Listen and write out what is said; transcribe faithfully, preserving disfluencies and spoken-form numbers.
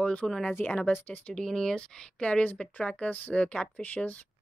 Also known as the Anabas testudineus, Clarias batrachus, uh, catfishes.